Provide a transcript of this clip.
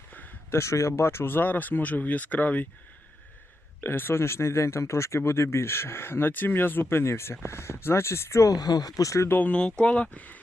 Те, що я бачу зараз, може, в яскравий сонячний день там трошки буде більше. На цім я зупинився. Значить, з цього послідовного кола.